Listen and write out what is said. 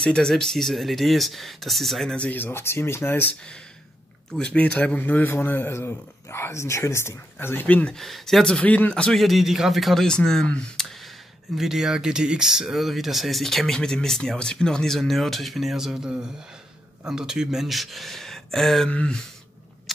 Seht ihr selbst diese LEDs, das Design an sich ist auch ziemlich nice. USB 3.0 vorne, also ja, ist ein schönes Ding. Also ich bin sehr zufrieden. Achso, hier die Grafikkarte ist eine Nvidia GTX, oder wie das heißt. Ich kenne mich mit dem Mist nicht aus. Ich bin auch nie so ein Nerd, ich bin eher so der andere Typ Mensch.